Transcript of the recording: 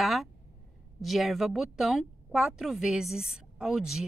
De erva botão 4 vezes ao dia.